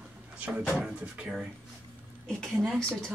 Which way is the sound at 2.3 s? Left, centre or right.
Centre.